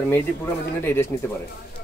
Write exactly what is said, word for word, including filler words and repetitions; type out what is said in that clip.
মেহেদি প্রোগ্রামের জন্য এই ড্রেস নিতে পারে।